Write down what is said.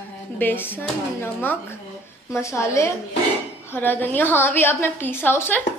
बेसन, नमक, मसाले, हरा धनिया। हाँ अभी आपने पीसा उसे।